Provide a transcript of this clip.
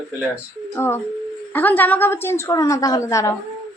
ফেলে আসি। ও, এখন জামা কাপড় চেঞ্জ করো না তাহলে, দাঁড়াও।